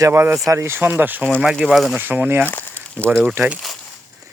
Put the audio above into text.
বাজার সারি সন্ধ্যার সময় মাগরিব বাজানোর সময় নিয়ে ঘরে উঠাই।